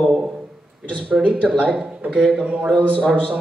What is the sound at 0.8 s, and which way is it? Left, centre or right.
A man's voice, right.